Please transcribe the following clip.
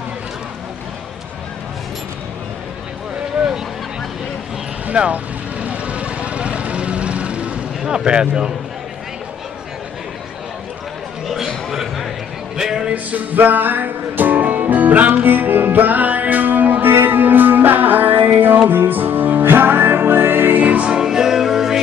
No. Not bad though. Barely survive, but I'm getting by on these highways.